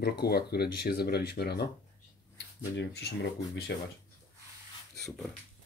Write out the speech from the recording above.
Brokuła, które dzisiaj zebraliśmy rano. Będziemy w przyszłym roku wysiewać. Super.